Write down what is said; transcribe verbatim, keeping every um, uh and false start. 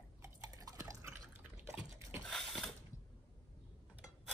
(no speech)